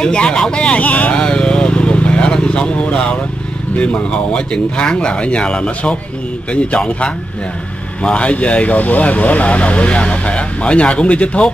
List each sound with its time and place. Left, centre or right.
0.0 s speech: centre
1.1 s vehicle: centre
3.7 s speech: left